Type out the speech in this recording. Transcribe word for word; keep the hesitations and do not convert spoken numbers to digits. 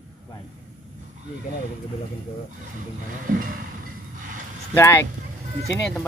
Baik. Ini ikannya lagi kebelokin ke samping kanan. Strike. Di sini tempat.